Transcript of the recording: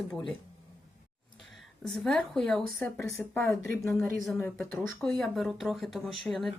Цибулі. Зверху я усе присипаю дрібно нарізаною петрушкою. Я беру трохи, тому що я не